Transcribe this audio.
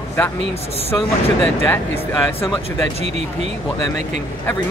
That means so much of their debt is so much of their GDP, what they're making every